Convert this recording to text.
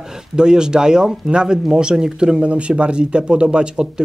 dojeżdżają. Nawet może niektórym będą się bardziej te podobać od tych.